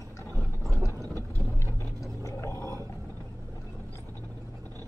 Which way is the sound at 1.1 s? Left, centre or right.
Right.